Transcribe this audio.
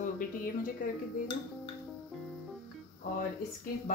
तो बेटी ये मुझे करके दे दो। और इसके।